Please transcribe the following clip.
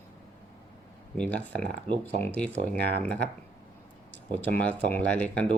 มีลักษณะรูปทรงที่สวยงามนะครับ ผมจะมาส่งรายละเอียดกันดู